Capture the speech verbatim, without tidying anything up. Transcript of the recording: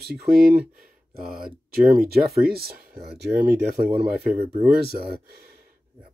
Queen, uh, Jeremy Jeffries. Uh, Jeremy, definitely one of my favorite brewers. Uh,